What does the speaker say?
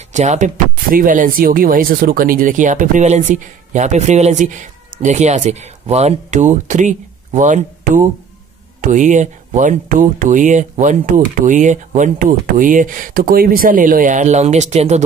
जहाँ पे free valency होगी वहीं से शुरू करनी। देखिए यहाँ पे फ्री वैलेंसी, यहाँ पे फ्री वैलेंसी, देखिए यहाँ से 1 2 3 1 2 2 ही है, 1 2 2 ही है, 1 2 2 ही है, 1 2 2 ही है। तो कोई भी सा ले लो यार, लॉन्गेस्ट चेन तो।